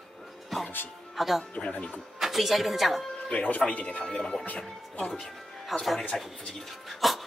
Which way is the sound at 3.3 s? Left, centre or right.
Left.